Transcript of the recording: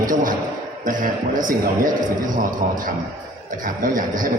จังหวัดนะฮะเพราะฉะนั้นสิ่งเหล่านี้คือสิ่งที่ทททำนะครับแล้วอยากจะให้มัน